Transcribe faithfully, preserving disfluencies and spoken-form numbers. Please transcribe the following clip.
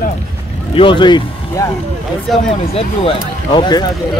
You also eat? Yeah, it's common, it's everywhere. Okay.